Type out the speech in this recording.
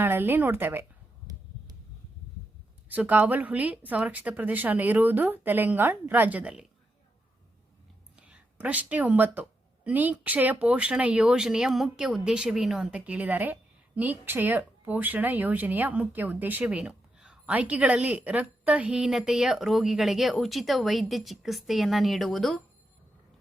ನೋಡ್ತೇವೆ. ಸೊ ಕಾವಲ್ ಹುಲಿ ಸಂರಕ್ಷಿತ ಪ್ರದೇಶ ಇರುವುದು ತೆಲಂಗಾಣ ರಾಜ್ಯದಲ್ಲಿ. ಪ್ರಶ್ನೆ 9, ನಿಕ್ಷಯ ಪೋಷಣ ಯೋಜನೆಯ ಮುಖ್ಯ ಉದ್ದೇಶವೇನು ಅಂತ ಕೇಳಿದ್ದಾರೆ. ನಿಕ್ಷಯ ಪೋಷಣ ಯೋಜನೆಯ ಮುಖ್ಯ ಉದ್ದೇಶವೇನು? ಆಯ್ಕೆಗಳಲ್ಲಿ ರಕ್ತಹೀನತೆಯ ರೋಗಿಗಳಿಗೆ ಉಚಿತ ವೈದ್ಯ ಚಿಕಿತ್ಸೆಯನ್ನು ನೀಡುವುದು.